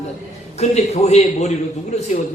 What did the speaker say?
근데 교회의 머리로 누구를 세워주?